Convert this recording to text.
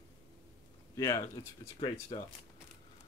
Yeah, it's great stuff.